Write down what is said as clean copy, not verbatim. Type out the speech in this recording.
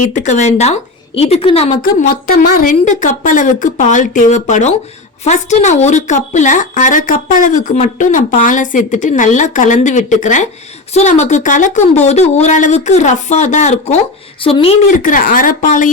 சேர்த்துக்க வேண்டாம். இதுக்கு நமக்கு மொத்தமாக 2 கப் அளவுக்கு பால் தேவைப்படும். ஃபஸ்ட்டு நான் ஒரு கப்பில் அரை கப் அளவுக்கு மட்டும் நான் பாலை சேர்த்துட்டு நல்லா கலந்து விட்டுக்கிறேன். ஸோ நமக்கு கலக்கும் போது ஓரளவுக்கு ரஃப்பாக தான் இருக்கும். ஸோ மீதி இருக்கிற அரை பாலையும்